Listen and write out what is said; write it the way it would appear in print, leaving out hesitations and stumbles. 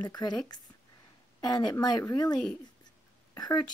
The critics, and it might really hurt.